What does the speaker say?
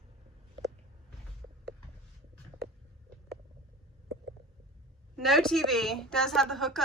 No TV. Does have the hookup.